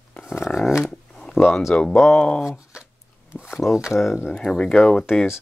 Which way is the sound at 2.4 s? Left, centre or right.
Centre.